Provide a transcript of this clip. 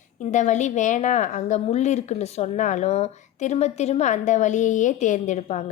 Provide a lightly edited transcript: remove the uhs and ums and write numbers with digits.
இந்த வழி வேணாம், அங்கே முள் இருக்குன்னு சொன்னாலும் திரும்ப திரும்ப அந்த வழியையே தேர்ந்தெடுப்பாங்க.